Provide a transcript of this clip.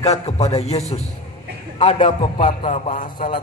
Dekat kepada Yesus. Ada pepatah bahasa.